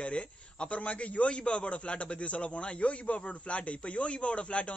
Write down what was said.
அப்புறமாக்கு யோகி பாபோட ஃபிளாட்டை பத்தி சொல்ல போனா, யோகி பாபோட ஃபிளாட், இப்ப யோகி பாபோட ஃபிளாட்.